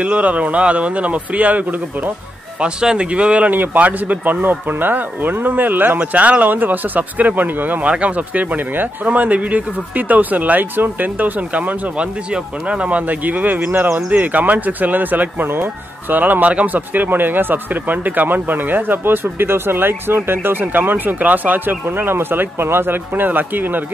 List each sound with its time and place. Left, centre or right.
0.0 s a man's voice: right
2.6 s a man's voice: centre
3.4 s speech: right
5.9 s a man's voice: right